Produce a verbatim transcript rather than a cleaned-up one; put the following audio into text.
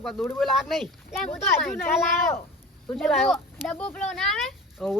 દોડી બોલ આગ નહીં. લે હું તો હજુ નહીં લાયો. તું શું લાયો? ડબ્બો પેલો ના આવે.